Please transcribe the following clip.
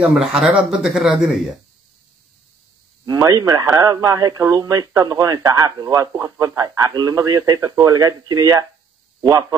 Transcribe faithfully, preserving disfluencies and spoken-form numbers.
Midhaxareeraad badda ka raadinaya. May, madaxxaraaraad ma ahe, kalluumaystaad noqonaysaa caaqil, waad ku khasban tahay caaqilnimada iyo taytarka waa lagaa dejinayaa, waa.